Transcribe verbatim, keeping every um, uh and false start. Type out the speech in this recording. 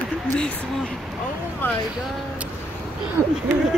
This one. Oh my god.